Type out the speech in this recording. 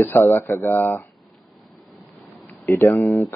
Yasa zaka ga idan.